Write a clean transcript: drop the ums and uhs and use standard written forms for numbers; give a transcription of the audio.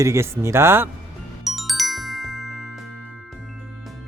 드리겠습니다.